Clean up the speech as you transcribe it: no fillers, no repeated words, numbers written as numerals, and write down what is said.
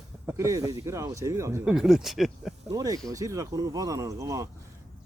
그래야 되지. 그래 하면 재미가 없지. 그렇지. 노래 교실이라 그런 것보다는 그만.